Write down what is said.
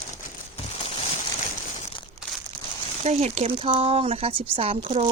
ได้เห็ดเข็มทองนะคะ13 โคร